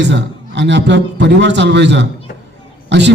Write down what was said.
आणि आपला परिवार चालवायचा अशी.